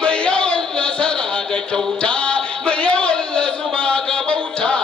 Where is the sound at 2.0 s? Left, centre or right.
Left.